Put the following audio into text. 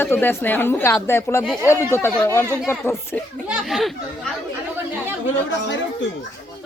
তো দেশ নাই, এখন মুখে হাত দেয় পোলা অভিজ্ঞতা অর্জন করতে হচ্ছে।